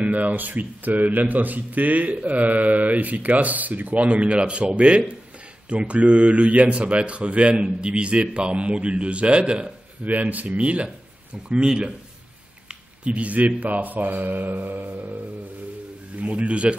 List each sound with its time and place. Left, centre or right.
0.0 s a man's voice: right
10.0 s a man's voice: right
12.6 s a sound: right
13.6 s speech: right
16.2 s a man's voice: right